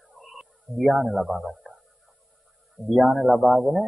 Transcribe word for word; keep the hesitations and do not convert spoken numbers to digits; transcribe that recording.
ධ්‍යාන ලබා ගත්තා. ධ්‍යාන ලබාගෙන.